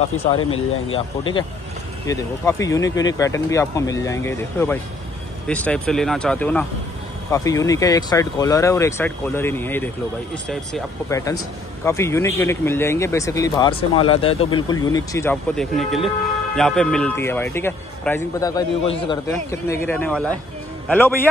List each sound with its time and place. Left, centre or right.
0.4 s speech: left
0.9 s a man's voice: centre